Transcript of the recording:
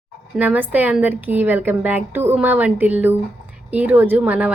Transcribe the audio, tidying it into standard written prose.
నమస్తే అందరికీ, welcome back to Uma Vantillu. ఈరోజు మన